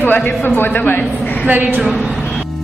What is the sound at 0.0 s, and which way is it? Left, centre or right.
A woman's voice, left.